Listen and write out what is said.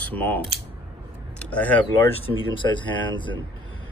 Small. I have large to medium sized hands, and